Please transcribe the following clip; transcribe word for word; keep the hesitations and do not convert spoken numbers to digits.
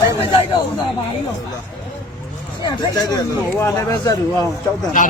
မကြိုက်တော့ဘူးသာဘာလို့ရှင်ထိတ် ကြိုက်တယ်လို့ ဟိုကလည်းပဲဆက်တူအောင်ကြောက်တယ်။